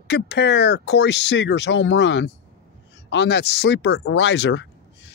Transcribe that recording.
Compare Corey Seager's home run on that sleeper riser.